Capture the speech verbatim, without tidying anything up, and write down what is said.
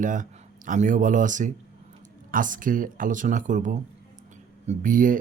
আমিও ভালো আছি। আজকে আলোচনা করব বিএ।